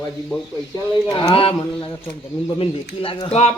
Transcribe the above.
બહુ પૈસા લઈને હા, મને લાગે ચોક જમીન બમીન વેચી લાગે. તો.